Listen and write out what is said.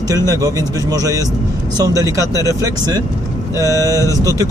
Tylnego, więc być może są delikatne refleksy z dotyku.